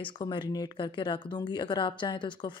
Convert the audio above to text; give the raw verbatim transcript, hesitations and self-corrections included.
इसको मैरिनेट करके रख दूंगी। अगर आप चाहें तो इसको।